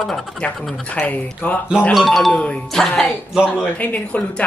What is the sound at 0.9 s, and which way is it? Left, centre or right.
Speech, left.